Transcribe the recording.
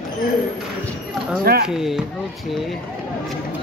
Okay, okay.